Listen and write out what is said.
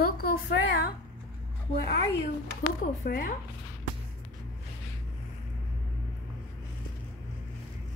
Coco Freya, where are you? Coco Freya?